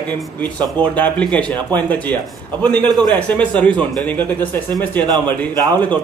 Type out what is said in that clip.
Which support the application. അപ്പോൾ എന്താ ചെയ്യുക? അപ്പോൾ നിങ്ങൾക്ക് ഒരു SMS service ഉണ്ട്. നിങ്ങൾക്ക് just SMS ചെയ്താൽ മതി. രാവിലെ തൊട്ട്.